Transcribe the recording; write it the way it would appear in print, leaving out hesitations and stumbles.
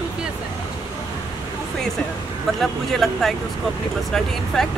To face है, मतलब मुझे लगता है कि उसको अपनी personality, in fact.